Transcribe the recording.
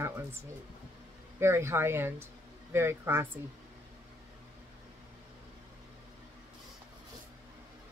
That one's neat. Very high end, very classy.